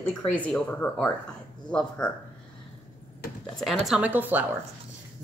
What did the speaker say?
Crazy over her art. I love her. That's Anatomical Flower.